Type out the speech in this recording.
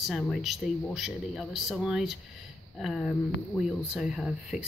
Sandwich the washer the other side. We also have fixed.